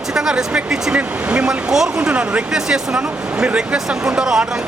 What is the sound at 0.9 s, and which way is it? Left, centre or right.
Speech, right.